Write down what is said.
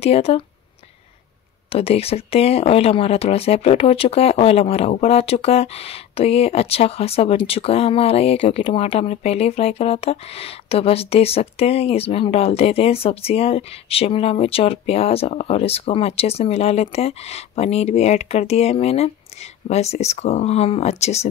दिया था। तो देख सकते हैं ऑयल हमारा थोड़ा सेपरेट हो चुका है, ऑयल हमारा ऊपर आ चुका है। तो ये अच्छा खासा बन चुका है हमारा ये, क्योंकि टमाटर हमने पहले ही फ्राई करा था। तो बस देख सकते हैं इसमें हम डाल देते हैं सब्जियां, शिमला मिर्च और प्याज, और इसको हम अच्छे से मिला लेते हैं। पनीर भी ऐड कर दिया है मैंने। बस इसको हम अच्छे से।